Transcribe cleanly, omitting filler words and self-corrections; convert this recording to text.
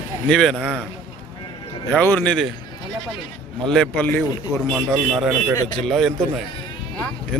నీవేనా? యా ఊరు నీది? మల్లేపల్లి, ఉట్కూరు మండల్, నారాయణపేట జిల్లా. ఎంత ఉన్నాయి?